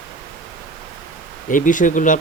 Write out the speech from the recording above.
এই বিষয়গুলো।